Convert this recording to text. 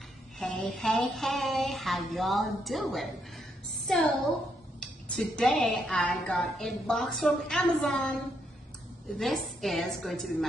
Hey, hey, hey, how y'all doing? So today I got a box from Amazon. This is going to be my